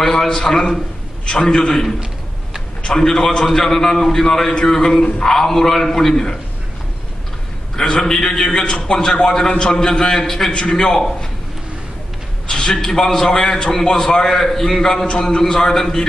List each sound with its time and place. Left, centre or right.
0.0 s a man's voice: centre
7.7 s a man's voice: centre
10.5 s a man's voice: left
12.4 s a man's voice: centre